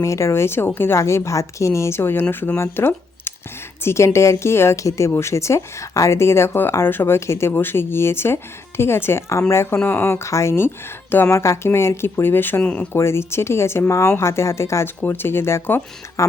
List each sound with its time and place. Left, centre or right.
0.0 s a woman's voice: left
9.7 s speech: left
12.9 s speech: left